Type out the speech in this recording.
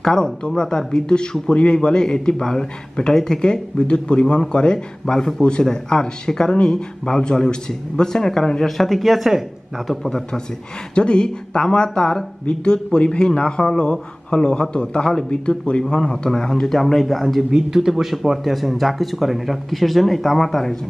কারণ তোমরা তার বিদ্যুৎ সুপরিবাহী বলে এটি ব্যাটারি থেকে বিদ্যুৎ পরিবহন করে বাল্বে পৌঁছে দেয়, আর সে কারণেই বাল্ব জ্বলে উঠছে, বুঝছেন? কারণ এটার সাথে কি আছে? ধাতব পদার্থ আছে। যদি তামা তার বিদ্যুৎ পরিবাহী না হতো তাহলে বিদ্যুৎ পরিবহন হতো না। এখন যদি আমরা এই যে বিদ্যুতে বসে পড়তে আসেন, যা কিছু করেন, এটা কিসের জন্য? এই তামা তারের জন্য।